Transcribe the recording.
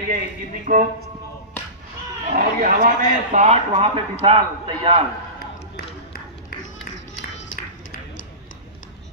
Engineering को, और ये हवा में 60 वहां पे विशाल तैयार।